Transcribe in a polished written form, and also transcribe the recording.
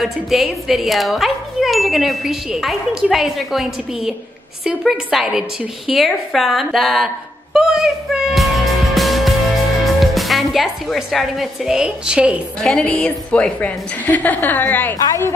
Today's video, I think you guys are gonna appreciate. I think you guys are going to be super excited to hear from the boyfriend. And guess who we're starting with today? Chase, Kennedy's boyfriend. All right. Are you